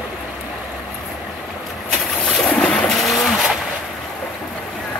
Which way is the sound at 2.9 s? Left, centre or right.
Centre.